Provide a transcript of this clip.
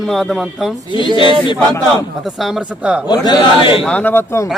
అంతం, మత సామరస్యత, మానవత్వం.